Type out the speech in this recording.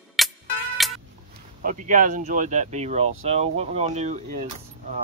Hope you guys enjoyed that B-roll. So what we're going to do is